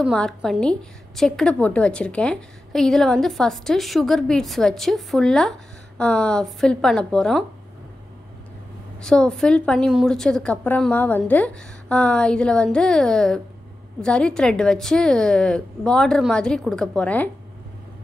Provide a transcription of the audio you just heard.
Mark பண்ணி checked போட்டு வச்சுருக்கேன். ஸோ இதில் வந்து first sugar beads வச்சு ஃபுல்லாக ஃபில் பண்ண போகிறோம். ஸோ ஃபில் பண்ணி முடித்ததுக்கப்புறமா வந்து இதில் வந்து ஜரி த்ரெட் வச்சு பார்டர் மாதிரி கொடுக்க போகிறேன்.